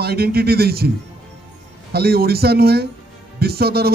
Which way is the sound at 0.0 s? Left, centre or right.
Right.